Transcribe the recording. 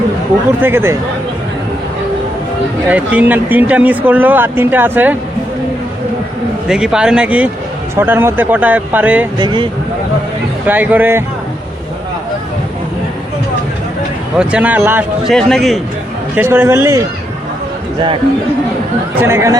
উপর থেকে দে। এই তিনটা মিস করলো, আর তিনটা আছে, দেখি পারে নাকি। ছটার মধ্যে কটায় পারে দেখি ট্রাই করে। হচ্ছে না, লাস্ট শেষ নাকি? শেষ করে ফেললি? যাক, এখানে।